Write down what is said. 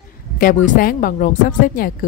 Cả buổi sáng bận rộn sắp xếp nhà cửa.